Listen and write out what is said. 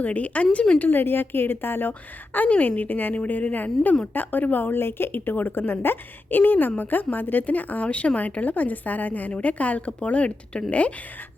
കടി 5 മിനിറ്റിൽ റെഡിയാക്കി എടുത്താലോ? അതിന് വേണ്ടിയിട്ട് ഞാനിവിടെ ഒരു 2 മുട്ട ഒരു ബൗളിലേക്ക് ഇട്ട് കൊടുക്കുന്നുണ്ട്. ഇനി നമുക്ക് മധുരത്തിന് ആവശ്യമായിട്ടുള്ള പഞ്ചസാര ഞാനിവിടെ 1/4 കപ്പോളം എടുത്തിട്ടുണ്ട്.